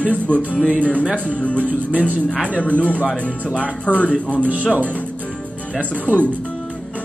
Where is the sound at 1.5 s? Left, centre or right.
Right.